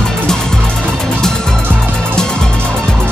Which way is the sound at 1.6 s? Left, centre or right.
Right.